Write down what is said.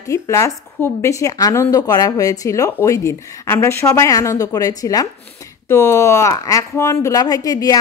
কি প্লাস খুব বেশি আনন্দ করা হয়েছিল ওই দিন, আমরা সবাই আনন্দ করেছিলাম। তো এখন দুলাভাইকে দিয়ে